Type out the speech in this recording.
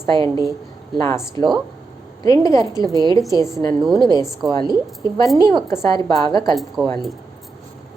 వస్తాయండి. లాస్ట్లో 2 గరిటెలు వేడి చేసిన నూనె వేసుకోవాలి. ఇవన్నీ ఒక్కసారి బాగా కలుపుకోవాలి.